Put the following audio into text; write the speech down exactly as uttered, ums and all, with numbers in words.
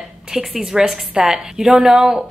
Takes these risks that you don't know.